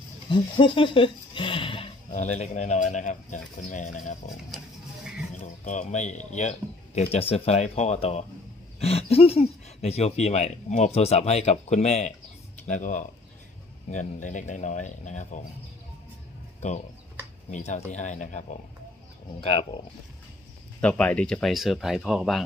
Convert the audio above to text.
เล็กๆน้อยๆนะครับ จากคุณแม่นะครับผม ไม่รู้ก็ไม่เยอะ เดี๋ยวจะเซอร์ไพรส์พ่อต่อ ในช่วงปีใหม่ มอบโทรศัพท์ให้กับคุณแม่ แล้วก็เงินเล็กๆน้อยๆนะครับผม ก็มีเท่าที่ให้นะครับผม ขอบคุณครับผม ต่อไปเดี๋ยวจะไปเซอร์ไพรส์พ่อบ้าง